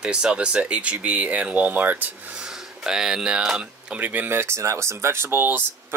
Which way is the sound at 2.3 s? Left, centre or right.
Centre.